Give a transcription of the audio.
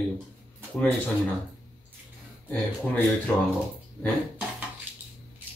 고메기 전이나, 예, 고메기 여기 들어간 거. 예.